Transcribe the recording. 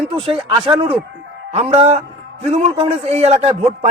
কিন্তু সেই আশানুরূপ আমরা তৃণমূল কংগ্রেস এই এলাকায় ভোট পাই।